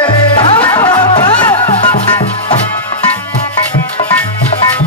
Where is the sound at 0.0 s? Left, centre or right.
Centre.